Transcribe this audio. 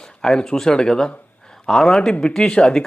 ఆయన చూశాడు కదా. ఆనాటి బ్రిటిష్.